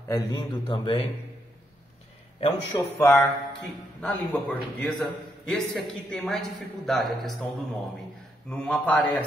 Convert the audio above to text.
É lindo também. É um shofar que, na língua portuguesa, esse aqui tem mais dificuldade, a questão do nome. Não aparece.